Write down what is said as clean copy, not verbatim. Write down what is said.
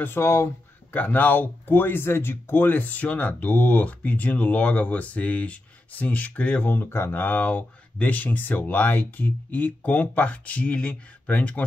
Pessoal, canal Coisa de Colecionador, pedindo logo a vocês, se inscrevam no canal, deixem seu like e compartilhem para a gente.